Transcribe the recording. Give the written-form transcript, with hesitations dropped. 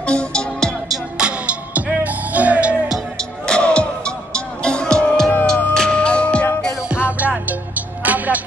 Que lo abran, abra.